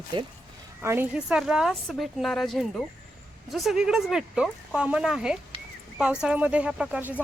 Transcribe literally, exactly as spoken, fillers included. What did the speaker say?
आणि ही सर्रास भेटणारा झेंडू जो सगळीकडेच भेटतो, कॉमन आहे. पावसाळ्यामध्ये ह्या प्रकारची.